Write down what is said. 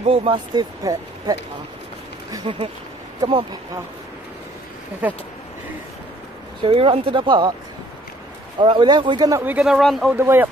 Bull Mastiff Pepper. Come on, Pepper. Shall we run to the park? All right, we're gonna run all the way up.